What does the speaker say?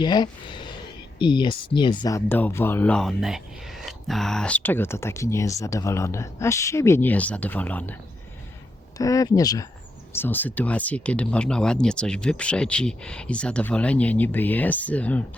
I jest niezadowolony. A z czego to taki nie jest zadowolony? A z siebie nie jest zadowolony. Pewnie, że są sytuacje, kiedy można ładnie coś wyprzeć i zadowolenie niby jest.